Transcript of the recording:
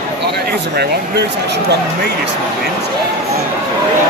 Oh, it is a rare one. Lewis actually rung me this morning.